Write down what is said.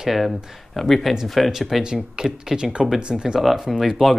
repainting furniture, painting kitchen cupboards and things like that from Lee's blog.